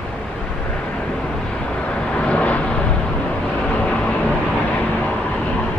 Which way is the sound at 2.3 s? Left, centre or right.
Left.